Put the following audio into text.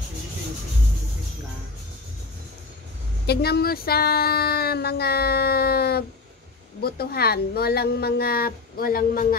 Philippine citizenship na. Tignan mo sa mga butuhan, walang mga.